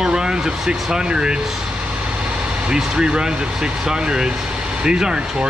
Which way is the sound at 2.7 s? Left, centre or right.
Centre.